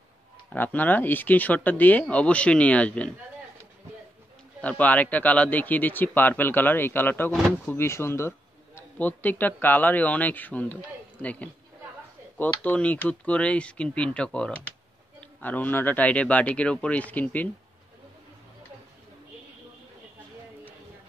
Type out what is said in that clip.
আর আপনারা স্ক্রিনশটটা দিয়ে অবশ্যই নিয়ে আসবেন। তারপর আরেকটা কালার দেখিয়ে দিচ্ছি, পার্পেল কালার। এই কালারটাও কিন্তু খুবই সুন্দর, প্রত্যেকটা কালারই অনেক সুন্দর। দেখেন কত নিখুঁত করে স্ক্রিন প্রিন্টটা করা। আর অন্যটা টাইটে বাটিকের ওপর স্ক্রিন প্রিন্ট।